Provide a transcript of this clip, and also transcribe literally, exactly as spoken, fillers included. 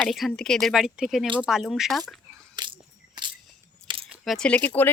আর এখান থেকে এদের বাড়ির থেকে নেব পালং শাক। এবার ছেলেকে কোলে।